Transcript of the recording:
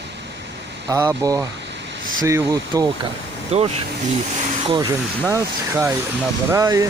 Або силу тока. Тож і кожен з нас хай набирає.